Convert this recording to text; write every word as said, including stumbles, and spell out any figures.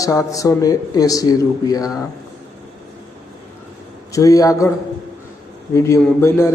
સાતસો ને એંસી રૂપિયા. જોઈએ આગળ, વિડીયોમાં બન્યા.